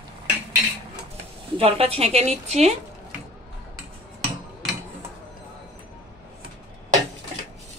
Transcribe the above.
জলটা ছেঁকে নিচ্ছি।